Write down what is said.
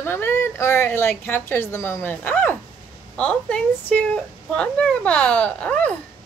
Moment, or it like captures the moment. Ah, all things to ponder about. Ah.